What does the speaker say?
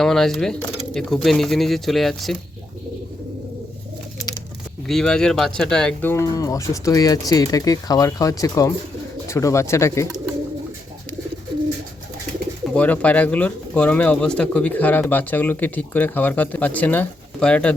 কেমন আসবে। এ খুপে নিজে নিজে চলে যাচ্ছে। গিরিবাজের বাচ্চাটা একদম অসুস্থ হয়ে যাচ্ছে, এটাকে খাবার খাওয়াচ্ছে কম ছোট বাচ্চাটাকে। বড় পায়রাগুলোর গরমে অবস্থা খুবই খারাপ, বাচ্চাগুলোকে ঠিক করে খাবার খাওয়াতে পারছে না। পায়রাটা।